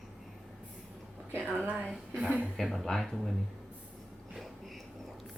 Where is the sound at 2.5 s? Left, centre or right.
Centre.